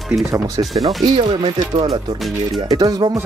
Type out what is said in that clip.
Utilizamos este, ¿no? Y obviamente toda la tornillería. Entonces vamos